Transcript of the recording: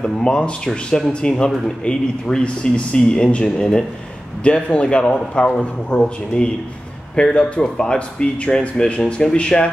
The monster 1783cc engine in it. Definitely got all the power in the world you need. Paired up to a 5-speed transmission. It's going to be shaft.